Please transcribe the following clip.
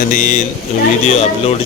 ഞാൻ ഈ video upload.